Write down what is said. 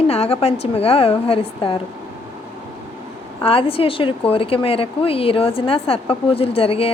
నాగపంచమిగా వ్యవహరిస్తారు. ఆదిశేషుడి కోరిక మేరకు ఈ రోజున సర్ప పూజలు జరిగే.